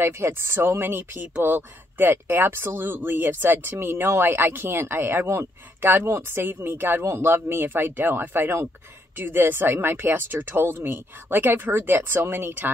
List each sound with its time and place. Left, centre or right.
0.0 s speech: right